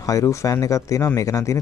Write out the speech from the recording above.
හයි roof fan එකක් තියෙනවා. මේක නම් තියෙන්නේ.